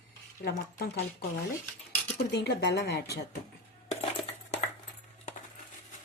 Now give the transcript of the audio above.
ఇలా మొత్తం కలుపుకోవాలి. ఇప్పుడు దీంట్లో బెల్లం యాడ్ చేద్దాం.